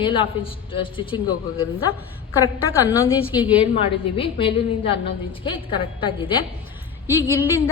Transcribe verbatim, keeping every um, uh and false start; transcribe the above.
ಮೇಲೆ half inch stitching ಹೋಗೋದ್ರಿಂದ ಕರೆಕ್ಟಾಗಿ ಹನ್ನೊಂದು ಇಂಚ್ಗೆ ಈಗ ಏನು ಮಾಡಿದ್ದೀವಿ, ಮೇಲಿನಿಂದ ಹನ್ನೊಂದು ಇಂಚ್ಗೆ ಇದು ಕರೆಕ್ಟಾಗಿದೆ. ಈಗ ಇಲ್ಲಿಂದ.